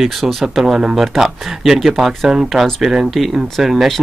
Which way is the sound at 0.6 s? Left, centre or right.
Centre.